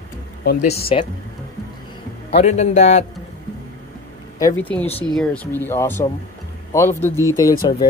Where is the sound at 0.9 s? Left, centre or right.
Left.